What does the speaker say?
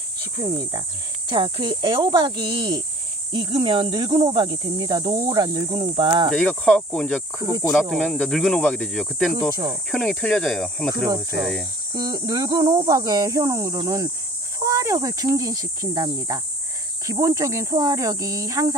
식품입니다. 자, 그 애호박이 익으면 늙은 호박이 됩니다. 노란 늙은 호박. 이제 이거 커갖고 이제 크고 그렇죠. 놔두면 이제 늙은 호박이 되죠. 그때는 그렇죠. 또 효능이 틀려져요. 한번 들어보세요. 예. 그 늙은 호박의 효능으로는 소화력을 증진시킨답니다. 기본적인 소화력이 향상.